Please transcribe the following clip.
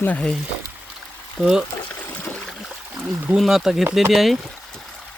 नाही तर धुवून आता घेतलेली आहे.